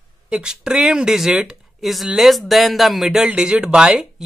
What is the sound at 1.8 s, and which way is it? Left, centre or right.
Speech, centre.